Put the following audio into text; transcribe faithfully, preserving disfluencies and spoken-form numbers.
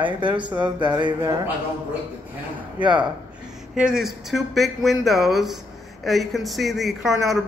There's uh, Daddy there. Hope I don't break the camera. Yeah. Here are these two big windows. Uh, you can see the Coronado.